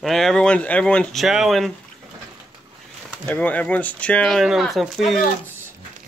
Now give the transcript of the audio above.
All right, everyone's chowing. Everyone's chowing on some foods.